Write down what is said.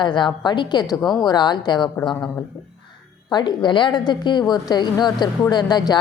அதுதான் படிக்கிறதுக்கும் ஒரு ஆள் தேவைப்படுவாங்க அவங்களுக்கு. விளையாடுறதுக்கு ஒருத்தர் இன்னொருத்தர் கூட இருந்தால்.